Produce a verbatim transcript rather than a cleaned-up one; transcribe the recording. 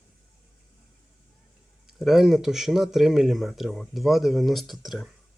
Реальна товщина три міліметри. От, два дев'яносто три.